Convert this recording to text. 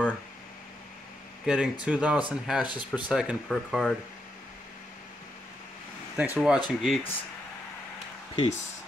Getting 2,000 hashes per second per card. Thanks for watching, geeks. Peace.